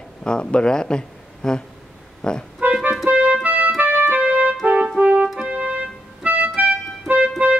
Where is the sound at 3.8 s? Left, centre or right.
Right.